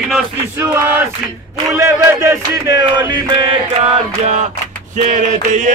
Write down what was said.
Γνωστή σου άση που λεβέντες είναι όλοι με καρδιά. Χαίρεται η